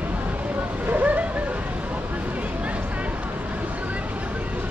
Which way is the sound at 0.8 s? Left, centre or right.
Right.